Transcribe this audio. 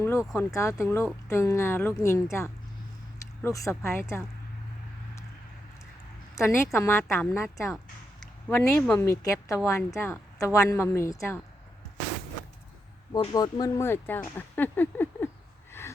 ลูกคนเก๊า ตึงลูกญิงเจ้า ลูกสะใภ้เจ้า ต๋อนนี้ก็มาต๋ามนัดเจ้า วันนี้บ่มีเก็บตะวันเจ้า ตะวันบ่มีเจ้า บดๆ มืดๆ เจ้า